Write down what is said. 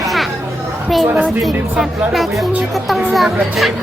ค่ะ เรนโบว์ติ่มซำมาที่นี่ก็ต้องลองนะคะ